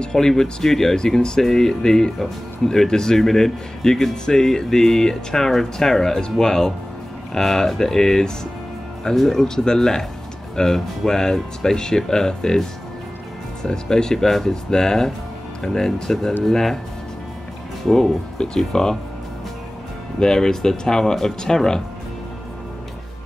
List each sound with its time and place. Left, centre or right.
0.0 s speech: centre
18.4 s speech: centre
20.2 s speech: centre